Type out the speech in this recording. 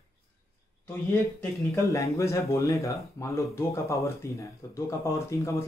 तो ये एक टेक्निकल लैंग्वेज है बोलने का। मान लो 2 का पावर 3 है, तो 2 का पावर 3 का मतलब।